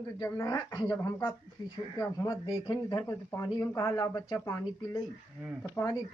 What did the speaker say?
तो जब हमका पीछे हम देखें इधर को तो पानी हम कहा ला बच्चा पानी पी ले, तो पानी।